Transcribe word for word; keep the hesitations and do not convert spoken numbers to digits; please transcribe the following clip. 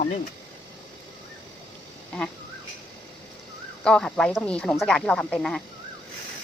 มนึ่ง นะคะ ก็หัดไว้ต้องมีขนมสักอย่างที่เราทำเป็นนะคะ